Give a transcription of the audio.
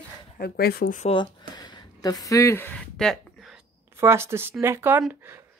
I'm grateful for the food that for us to snack on.